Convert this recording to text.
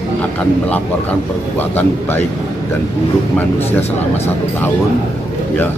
Akan melaporkan perbuatan baik dan buruk manusia selama 1 tahun, ya.